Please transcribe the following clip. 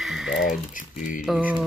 12 kg.